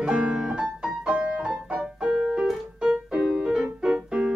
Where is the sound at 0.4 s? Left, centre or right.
Centre.